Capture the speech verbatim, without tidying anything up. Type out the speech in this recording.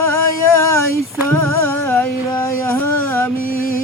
সাইরা আমি।